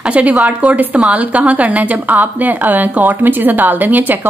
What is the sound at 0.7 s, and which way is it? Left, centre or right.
A woman's voice, right.